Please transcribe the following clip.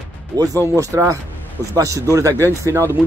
Hoje vamos mostrar os bastidores da grande final do Mundo.